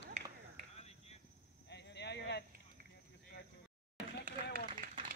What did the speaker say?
Hey, stay out of your head.